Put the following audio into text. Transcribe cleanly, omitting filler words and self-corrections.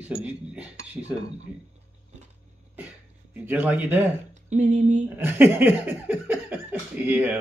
She said, you're just like your dad. Mini me. Yeah.